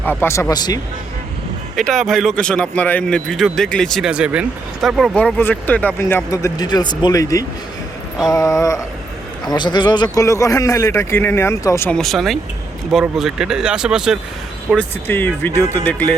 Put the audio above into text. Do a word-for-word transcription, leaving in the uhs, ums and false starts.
পাশাপাশি। এটা ভাই লোকেশন আপনারা এমনি ভিডিও দেখলেই চিনা যাবেন। তারপর বড় প্রজেক্ট তো এটা আপনি আপনাদের ডিটেলস বলেই দিই। আমার সাথে যোগাযোগ করলেও করেন, নাহলে এটা কিনে নেন, তাও সমস্যা নেই। বড় প্রজেক্ট এটা। আশেপাশের পরিস্থিতি ভিডিওতে দেখলে।